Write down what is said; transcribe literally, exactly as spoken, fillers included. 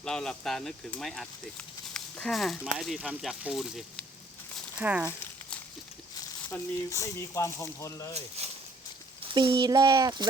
เราหลับตานึกถึงไม้อัดสิ ค่ะ ไม้ที่ทำจากปูนสิ ค่ะ มันมีไม่มีความคงทนเลย ปีแรก